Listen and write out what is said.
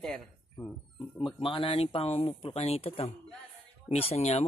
Makananu ing pamamupul kanita, Tang? Misan ya mu,